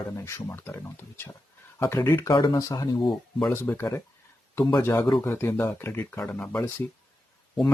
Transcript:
ಅನ್ನು ಇಶ್ಯೂ ಮಾಡ್ತಾರೆ ಅನ್ನುವಂಥ ವಿಚಾರ. ಆ ಕ್ರೆಡಿಟ್ ಕಾರ್ಡನ್ನು ಸಹ ನೀವು ಬಳಸಬೇಕಾದ್ರೆ ತುಂಬಾ ಜಾಗರೂಕತೆಯಿಂದ ಕ್ರೆಡಿಟ್ ಕಾರ್ಡನ್ನು ಬಳಸಿ. ಒಮ್ಮೆ.